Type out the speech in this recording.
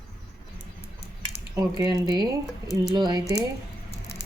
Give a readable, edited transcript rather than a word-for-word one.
Okay అండి, ఇందులో అయితే.